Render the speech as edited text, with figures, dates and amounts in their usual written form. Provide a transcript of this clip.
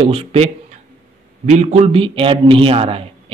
उस पर बिल्कुल भी ऐड नहीं आ रहा है।